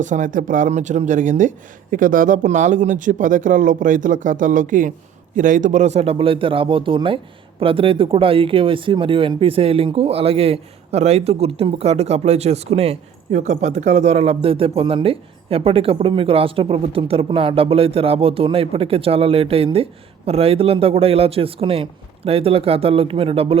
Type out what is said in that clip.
అయితే ప్రారంభించడం జరిగింది. ఇక దాదాపు 4 నుంచి 10 ఎకరాల లోపు రైతుల ఖాతాల్లోకి ఈ రైతు భరోసా డబ్బులు అయితే రాబోతూ ఉన్నాయి. ప్రతి రైతు కూడా ఈకేవైసీ మరియు ఎన్పిసిఐ లింకు, అలాగే రైతు గుర్తింపు కార్డుకు అప్లై చేసుకుని ఈ యొక్క పథకాల ద్వారా లబ్ధి అయితే పొందండి. ఎప్పటికప్పుడు మీకు రాష్ట్ర ప్రభుత్వం తరపున డబ్బులు అయితే రాబోతున్నాయి. ఇప్పటికే చాలా లేట్ అయింది. మరి రైతులంతా కూడా ఇలా చేసుకుని రైతుల ఖాతాల్లోకి మీరు డబ్బులు.